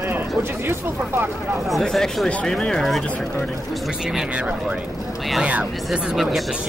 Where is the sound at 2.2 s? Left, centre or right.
Centre.